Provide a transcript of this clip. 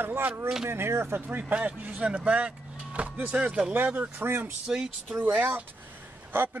A lot of room in here for three passengers in the back. This has the leather trim seats throughout. Up and